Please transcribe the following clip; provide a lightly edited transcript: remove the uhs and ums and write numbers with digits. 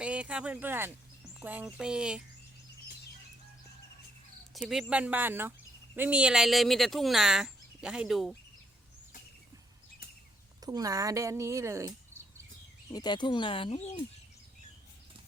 ปค่ะเพื่อนๆ แกว่งเป ชีวิตบ้านๆเนาะไม่มีอะไรเลยมีแต่ทุ่งนาเดี๋ยวให้ดู ทุ่งนาแดนนี้เลย มีแต่ทุ่งนานู่น